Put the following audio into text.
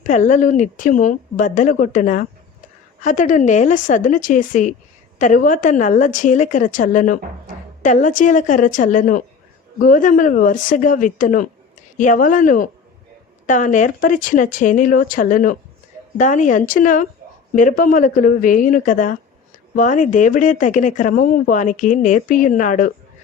పెల్లలు నిత్యము బద్దలుగొట్టునా? అతడు నేల సదును చేసి తరువాత నల్ల జీలకర్ర చల్లును, తెల్ల జీలకర్ర చల్లును, గోధుమలు వరుసగా విత్తును, యవలను తానేర్పరిచిన చేనిలో చల్లును, దాని అంచున మిరప మొలకలు వేయును కదా. వాని దేవుడే తగిన క్రమము వానికి నేర్పియున్నాడు.